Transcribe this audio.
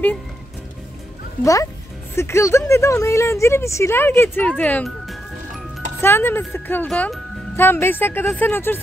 Bin. Bak sıkıldım dedi, ona eğlenceli bir şeyler getirdim. Sen de mi sıkıldın? Tamam 5 dakikada sen otur.